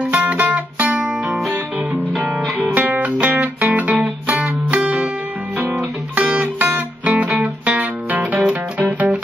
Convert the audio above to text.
(no speech)